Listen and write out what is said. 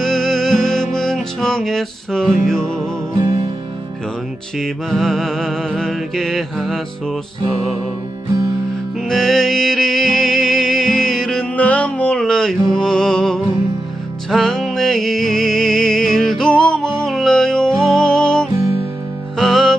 마음은 정했어요. 변치 말게 하소서. 내일 일은 난 몰라요. 장래일도 몰라요.